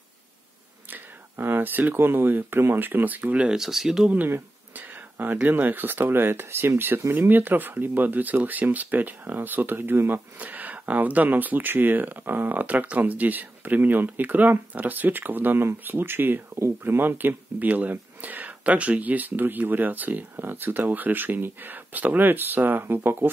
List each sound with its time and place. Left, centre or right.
0.8 s speech: right
3.4 s speech: centre
4.7 s speech: right